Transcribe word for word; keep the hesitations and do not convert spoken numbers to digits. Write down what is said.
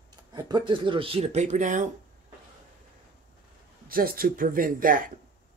I put this little sheet of paper down just to prevent that.